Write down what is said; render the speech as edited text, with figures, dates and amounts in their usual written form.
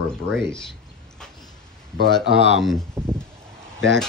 A brace. But back